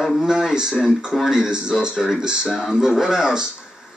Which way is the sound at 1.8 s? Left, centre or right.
Centre.